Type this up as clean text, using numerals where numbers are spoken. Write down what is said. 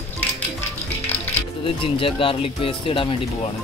ഇത് ginger garlic paste ഇടാൻ വേണ്ടി പോവാണ്.